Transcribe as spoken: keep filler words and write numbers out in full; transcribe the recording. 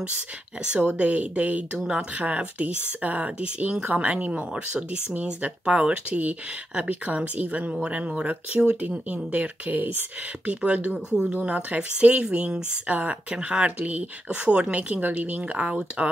So they, they do not have this, uh, this income anymore. So this means that poverty uh, becomes even more and more acute in, in their case. People do, who do not have savings uh, can hardly afford making a living out of.